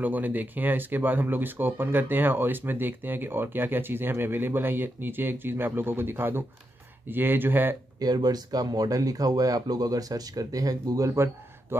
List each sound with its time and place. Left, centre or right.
0.0 s speech: right
8.0 s speech: right
11.7 s a sound: right